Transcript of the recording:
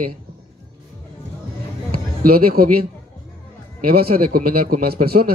Lo dejo bien. Me vas a recomendar con más personas.